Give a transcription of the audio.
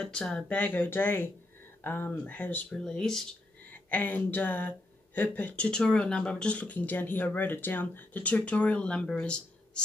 That Bag O'Day has released, and her tutorial number, I'm just looking down here, I wrote it down. The tutorial number is